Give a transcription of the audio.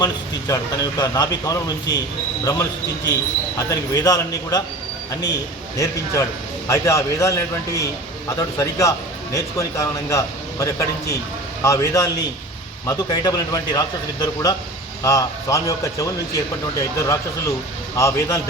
సృష్టించాడు. తన యొక్క నాభి కమలం నుంచి బ్రహ్మను సృష్టించి అతనికి వేదాలన్నీ కూడా అన్నీ నేర్పించాడు. అయితే ఆ వేదాలు అనేటువంటివి అతడు సరిగ్గా నేర్చుకోని కారణంగా మరి ఎక్కడి నుంచి ఆ వేదాల్ని మధు కైటభులైనటువంటి రాక్షసులు ఇద్దరు కూడా ఆ స్వామి యొక్క చెవుల నుంచి ఏర్పడినటువంటి ఇద్దరు రాక్షసులు ఆ వేదాన్ని.